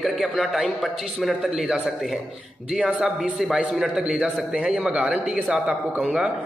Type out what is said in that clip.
करके अपना time 25 minute तक ले जा सकते हैं। जी हाँ साहब, 20 से 22 मिनट तक ले जा सकते हैं, ये मैं गारंटी के साथ आपको कहूँगा।